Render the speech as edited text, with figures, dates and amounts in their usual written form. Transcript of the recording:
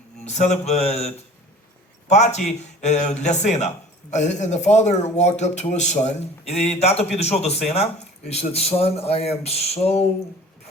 Party для сина. And the father walked up to his son. І тато підійшов до сина. He said, "Son, I am so